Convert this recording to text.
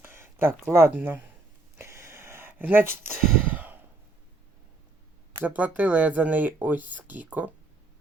Так, ладно. Значить, заплатила я за неї ось скільки.